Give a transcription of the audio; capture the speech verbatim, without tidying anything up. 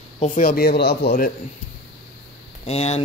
Hopefully I'll be able to upload it. And